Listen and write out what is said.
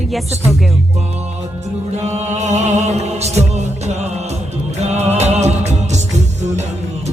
Yesupogu. పాత్రుడా, స్తోత్రార్హుడా, స్తుతులను.